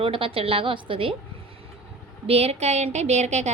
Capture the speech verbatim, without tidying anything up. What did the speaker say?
రోటి పచ్చడిలాగా వస్తుంది. బీరకాయ అంటే బీరకాయ.